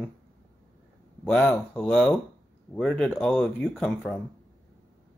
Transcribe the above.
Wow, hello? Where did all of you come from?